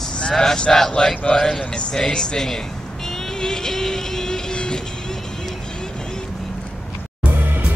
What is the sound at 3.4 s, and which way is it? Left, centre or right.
Vehicle, centre.